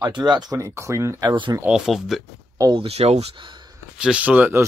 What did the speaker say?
I do actually need to clean everything off of all the shelves, just so that